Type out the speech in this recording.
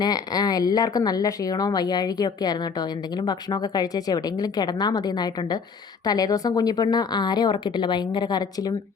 എല്ലാവർക്കും നല്ല ക്ഷീണവും വയ്യാഴികയൊക്കെ ആയിരുന്നു കേട്ടോ. എന്തെങ്കിലും ഭക്ഷണമൊക്കെ കഴിച്ചേച്ച് എവിടെയെങ്കിലും കിടന്നാൽ മതി എന്നായിട്ടുണ്ട്. തലേദിവസം കുഞ്ഞിപ്പെണ്ണ് ആരെയും ഉറക്കിയിട്ടില്ല, ഭയങ്കര കരച്ചിലും.